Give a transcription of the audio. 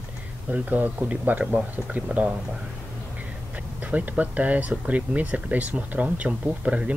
ឬក៏គុណវិបត្តិរបស់សុគ្រីពម្ដងបាទ។ ថ្វីត្បិតតែសុគ្រីពមានសេចក្តីស្មោះត្រង់ចំពោះព្រះរាម។